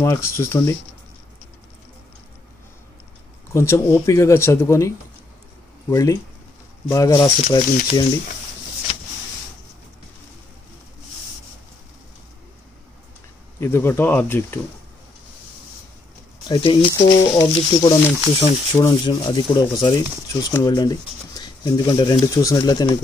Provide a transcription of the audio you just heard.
Marks చూస్తుంది. కొంచెం ఓపికగా చదువుకొని వెళ్ళి బాగా రాసే ప్రయత్నం చేయండి. ఇది ఒకటో ఆబ్జెక్టివ్. అయితే ఇంకో ఆబ్జెక్టివ్ కూడా నేను చూసాను, చూడండి, అది కూడా ఒకసారి చూసుకుని వెళ్ళండి. ఎందుకంటే రెండు చూసినట్లయితే మీకు.